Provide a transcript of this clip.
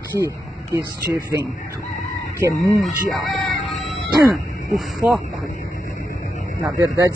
Que este evento, que é mundial? O foco, na verdade,